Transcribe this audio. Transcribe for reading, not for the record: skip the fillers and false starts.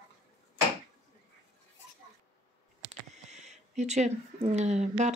Wiecie,